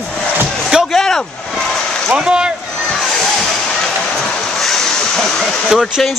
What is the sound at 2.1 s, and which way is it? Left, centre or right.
Speech, centre.